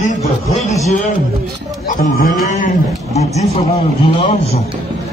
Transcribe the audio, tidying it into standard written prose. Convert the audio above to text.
Guides religieux sont venus de différents villages.